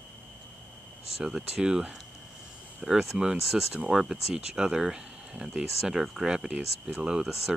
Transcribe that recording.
So the Earth-Moon system orbits each other, and the center of gravity is below the surface.